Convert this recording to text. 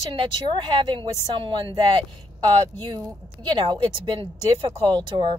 That you're having with someone that you know, it's been difficult or